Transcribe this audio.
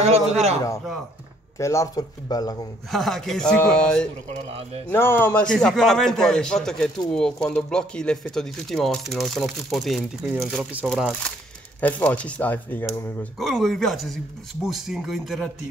Di Ra. Che è l'artwork più bella comunque. Ah, che è sicuro. Scuro quello là adesso. Che No, ma sì, a parte quello, il sicuramente esce. fatto che tu quando blocchi l'effetto di tutti i mostri non sono più potenti, quindi non sono più sovrani. E poi ci sta, è figa come cosa. Comunque mi piace questo boosting interattivo.